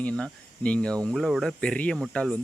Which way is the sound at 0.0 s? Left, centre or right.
Centre.